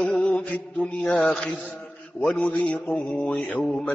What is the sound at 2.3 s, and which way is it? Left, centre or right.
Mantra, left.